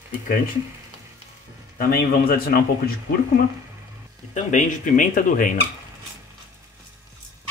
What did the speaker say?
Picante. Também vamos adicionar um pouco de cúrcuma e também de pimenta do reino.